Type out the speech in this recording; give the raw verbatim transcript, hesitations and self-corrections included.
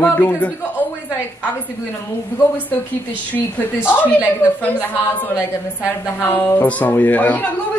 Well, because we could always, like, obviously we're gonna move. We could always still keep this tree, put this oh, tree like in the front of the house or like on the side of the house. Or somewhere, yeah. Or, you know, we always